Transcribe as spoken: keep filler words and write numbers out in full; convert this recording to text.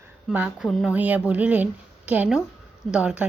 মা ক্ষুণ্ণ হইয়া বলিলেন, কেন? দরকার।